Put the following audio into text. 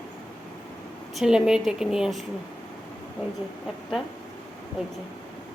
ছেলে মেয়ে ডেকে নিয়ে আসলো। ওই যে একটা, ওই যে।